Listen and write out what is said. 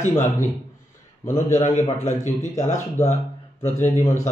मागणी मनोज जरांगे पाटलांची होती, त्यालासुद्धा प्रतिनिधी.